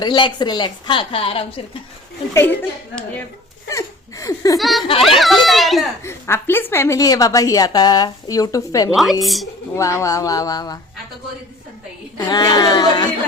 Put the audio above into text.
Relax relax, खा खा, आरामशीर खा. आपलीच फॅमिली आहे बाबा ही आता, युट्यूब फॅमिली. वा वा वा वा वा. आता गोरी दिसन ताई. हा.